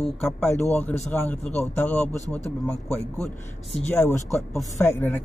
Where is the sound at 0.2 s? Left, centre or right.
Centre.